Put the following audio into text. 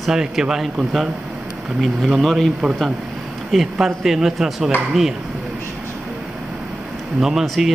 Sabes que vas a encontrar camino. El honor es importante. Es parte de nuestra soberanía. No mancilles.